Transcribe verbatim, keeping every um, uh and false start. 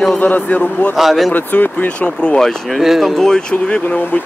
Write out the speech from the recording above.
Нього зараз є робота, вони А, він- працюють по іншому провадженню. Е, Там двоє чоловік, вони, мабуть,